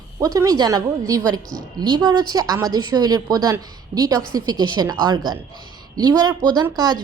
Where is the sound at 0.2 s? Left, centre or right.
Centre.